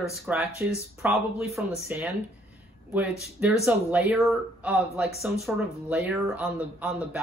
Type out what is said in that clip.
Scratches, probably from the sand, which there's a layer of like some sort of layer on the back.